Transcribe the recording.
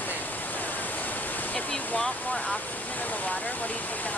If you want more oxygen in the water, what do you think the